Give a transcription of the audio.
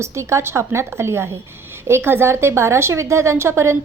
पुस्तिका छापण्यात आली आहे. 1000 ते 1200 विद्यार्थ्यांच्यापर्यंत.